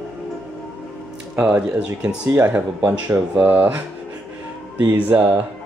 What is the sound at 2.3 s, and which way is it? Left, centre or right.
Speech, right.